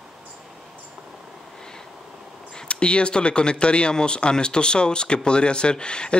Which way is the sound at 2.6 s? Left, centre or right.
Left.